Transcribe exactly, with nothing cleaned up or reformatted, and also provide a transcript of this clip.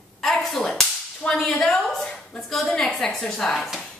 Excellent. twenty of those. Let's go to the next exercise.